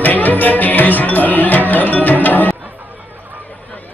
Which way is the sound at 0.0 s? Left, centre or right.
Left.